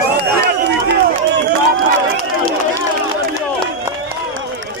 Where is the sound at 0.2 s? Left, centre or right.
Right.